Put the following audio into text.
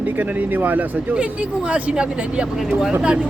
Hindi ka naniniwala sa Diyos. Hindi ko nga sinabi na hindi ako naniwala.